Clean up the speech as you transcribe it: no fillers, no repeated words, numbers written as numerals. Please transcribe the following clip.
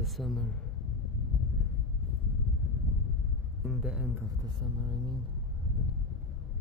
The summer. In the end of the summer, I mean.